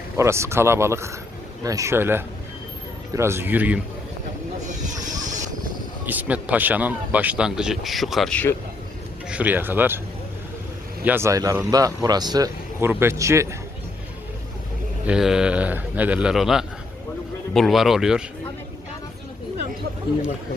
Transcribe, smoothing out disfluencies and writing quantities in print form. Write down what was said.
Orası kalabalık. Ben şöyle biraz yürüyeyim. İsmet Paşa'nın başlangıcı şu karşı, şuraya kadar. Yaz aylarında burası gurbetçi ne derler ona, bulvarı oluyor.